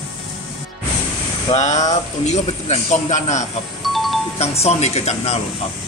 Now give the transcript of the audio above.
ครับ ตรงนี้ก็เป็นตำแหน่งกล้องด้านหน้าครับ ติดตั้งซ่อนในกระจังหน้ารถครับ